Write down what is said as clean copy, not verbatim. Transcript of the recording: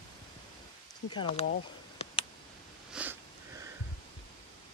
Some kind of wall.